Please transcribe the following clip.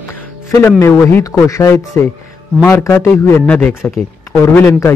Film में वहीद को शायद से मार खाते हुए न देख सके और विलन का।